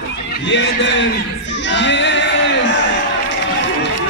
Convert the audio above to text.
1, jest!